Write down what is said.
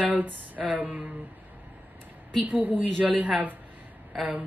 People who usually have